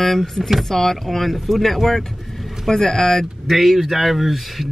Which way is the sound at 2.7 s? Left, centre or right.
Centre.